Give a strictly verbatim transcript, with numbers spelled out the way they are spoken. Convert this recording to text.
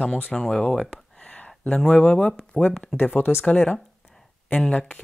La nueva web. La nueva web, web de Fotoescalera en la que